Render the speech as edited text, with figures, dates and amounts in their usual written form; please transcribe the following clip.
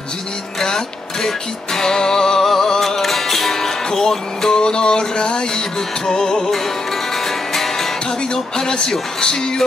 じになってきた。今度のライブと旅の話をしよ。